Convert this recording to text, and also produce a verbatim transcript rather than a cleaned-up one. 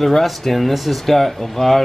The rust in. This has got a lot